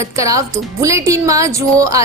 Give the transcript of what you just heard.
કરાવતું બુલેટિનમાં જુઓ.